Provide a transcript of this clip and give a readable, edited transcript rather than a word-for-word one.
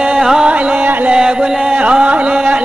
هاي لي قول هاي.